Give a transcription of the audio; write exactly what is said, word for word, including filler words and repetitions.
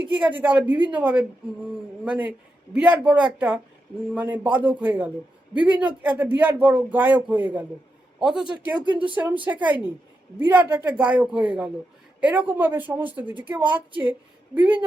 শিখে গেছে, তারা বিভিন্নভাবে মানে বিরাট বড় একটা মানে বাদক হয়ে গেল, বিভিন্ন একটা বিরাট বড় গায়ক হয়ে গেল, অথচ কেউ কিন্তু সেরকম শেখায়নি, বিরাট একটা গায়ক হয়ে গেল। এরকমভাবে সমস্ত কিছু, কেউ আঁকছে বিভিন্ন।